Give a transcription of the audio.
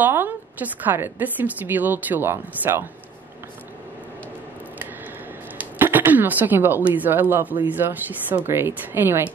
Long, just cut it. This seems to be a little too long, so. I was talking about Lizzo. I love Lizzo. She's so great. Anyway.